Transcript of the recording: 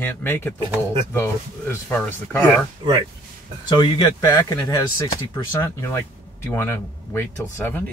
Can't make it the whole, though, as far as the car. Yeah, right. So you get back and it has 60%. And you're like, do you want to wait till 70?